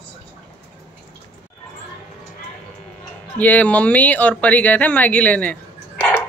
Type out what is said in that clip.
ये मम्मी और परी गए थे मैगी लेने।